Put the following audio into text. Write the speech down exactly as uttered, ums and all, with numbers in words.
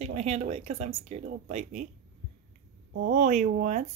Take my hand away because I'm scared it'll bite me. Oh, he wants.